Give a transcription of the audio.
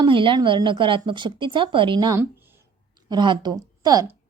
महिलांवर नकारात्मक शक्तीचा परिणाम राहतो. तर.